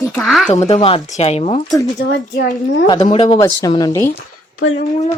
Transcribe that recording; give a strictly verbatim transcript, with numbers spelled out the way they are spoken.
తొమ్మిదవ అధ్యాయము తొమ్మిదవ అధ్యాయము పదమూడవ వచనము నుండి పదమూడవ.